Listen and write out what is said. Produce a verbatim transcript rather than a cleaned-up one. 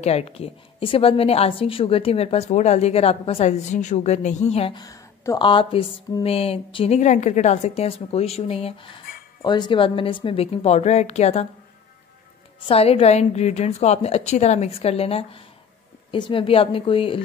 Add किए। इसके बाद मैंने आइसिंग शुगर थी मेरे पास, वो डाल दी। अगर आपके पास आइसिंग शुगर नहीं है तो आप इसमें चीनी ग्राइंड करके डाल सकते हैं, इसमें कोई इशू नहीं है। और इसके बाद मैंने इसमें baking powder add किया था। सारे ड्राई इंग्रेडिएंट्स को आपने अच्छी तरह मिक्स कर लेना है। इसमें भी आपने कोई।